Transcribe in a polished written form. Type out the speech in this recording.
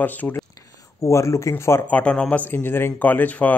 For students who are looking for autonomous engineering college for.